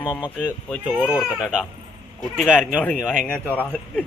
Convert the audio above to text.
അമ്മക്ക് പോയി ചോറ് കൊടുക്കട്ടെ കേട്ടാ. കുട്ടി കരഞ്ഞു തുടങ്ങി, ഭയങ്കര ചോറ.